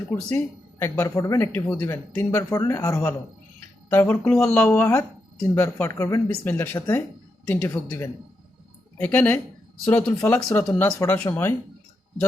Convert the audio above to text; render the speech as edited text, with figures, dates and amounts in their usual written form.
কুরসি একবার পড়বেন, একটি ফুঁক দিবেন, তিনবার পড়লে আরও ভালো। তারপর কুল হুয়াল্লাহু আহাদ তিনবার পাঠ করবেন, বিসমিল্লাহর সাথে তিনটি ফুঁক দিবেন। এখানে সূরাতুল ফালাক, সূরাতুন নাস পড়ার সময়।